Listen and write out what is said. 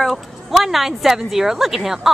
1970. Look at him.